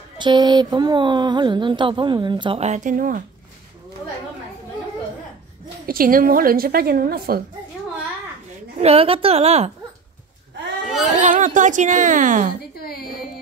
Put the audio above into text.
Chế bố mua họ luyện tuần tàu bố mua tuần tàu à thế nữa. Chỉ nên mua họ luyện sẽ bắt cho nó phở. Rồi có tựa là. Nó to chi nè.